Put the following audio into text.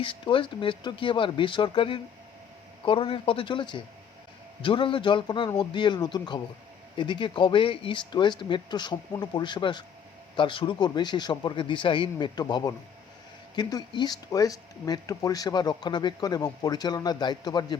East West metro কি এবার বেসরকারিকরণের পথে চলেছে? জোরালো জল্পনার মধ্যেই এল নতুন খবর। এদিকে কবে east West metro সম্পূর্ণ পরিষেবা তার শুরু করবে সেই সম্পর্কে দিশাহীন মেট্রো ভবনও। কিন্তু east West metro পরিষেবা রক্ষণাবেক্ষণ এবং পরিচালনার দায়িত্বভার যে